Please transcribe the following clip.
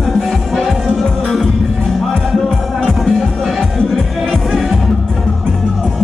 Por eso todos lo quieren, bailando hasta.